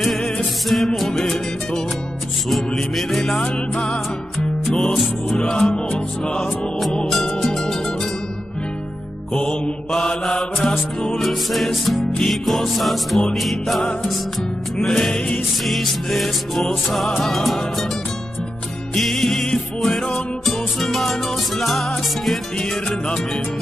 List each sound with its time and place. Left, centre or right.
0.0 s music: centre
3.4 s music: centre
4.6 s music: centre
7.2 s music: centre
9.3 s music: centre
18.9 s music: centre